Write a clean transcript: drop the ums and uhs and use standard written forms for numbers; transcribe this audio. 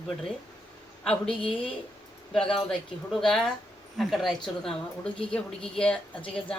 ಬಿಡ್ರಿ. ಆ ಹುಡುಗಿ ಬೆಳಗಾವ್ದಾಕಿ, ಹುಡುಗ ಆ ಕಡೆ ರಾಯಚೂರ್ದವ. ಹುಡುಗಿಗೆ ಅಜಗಜ.